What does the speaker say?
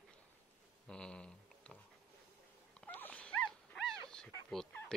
Tuh. Si putih.